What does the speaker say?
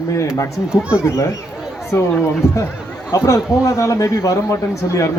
Maximum கூப்பிட்டதில்லை. So அப்புறம் அது போகாதனால maybe வர மாட்டேன்னு சொல்லி யாருமே.